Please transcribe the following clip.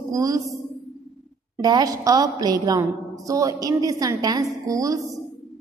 Schools dash a playground. So in this sentence, schools